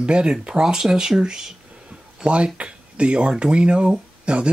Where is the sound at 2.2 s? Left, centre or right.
Right.